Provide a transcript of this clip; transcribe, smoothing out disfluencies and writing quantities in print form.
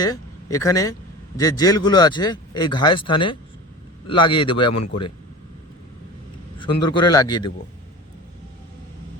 এখানে যে জেলগুলো আছে এই ঘায়ের স্থানে লাগিয়ে দেবো, এমন করে সুন্দর করে লাগিয়ে দেব।